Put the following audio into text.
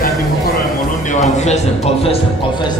Confess them, confess them, confess.